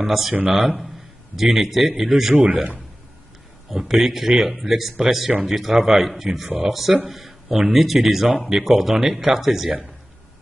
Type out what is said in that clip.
Internationale d'unité est le joule. On peut écrire l'expression du travail d'une force en utilisant les coordonnées cartésiennes.